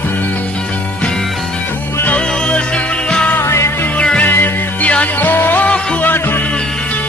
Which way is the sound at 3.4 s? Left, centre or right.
Left.